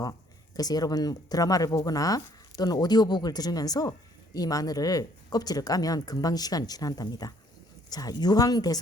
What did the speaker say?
그래서 여러분 드라마를 보거나 또는 오디오북을 들으면서 이 마늘을 껍질을 까면 금방 시간이 지난답니다. 자, 유황대성.